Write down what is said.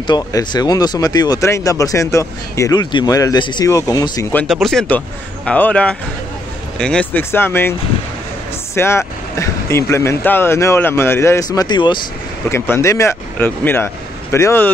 El segundo sumativo 30% y el último era el decisivo con un 50%. Ahora, en este examen se ha implementado de nuevo la modalidad de sumativos, porque en pandemia, mira, periodo.